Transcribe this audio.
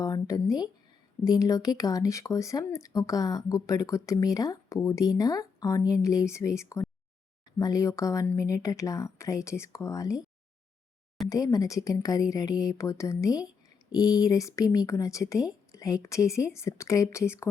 బాగుంటుంది. దీనిలోకి గార్నిష్ కోసం ఒక గుప్పెడు కొత్తిమీర, పుదీనా, ఆనియన్ లీవ్స్ వేసుకొని మళ్ళీ ఒక 1 మినిట్ అట్లా ఫ్రై చేసుకోవాలి. అంతే, మన chicken curry ready అయిపోతుంది. ఈ రెసిపీ మీకు నచ్చితే లైక్ చేసి సబ్స్క్రైబ్ చేసుకోండి.